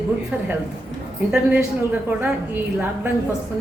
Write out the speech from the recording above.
Good for health. ఇంటర్నేషనల్గా కూడా ఈ lockdown పసుపుని.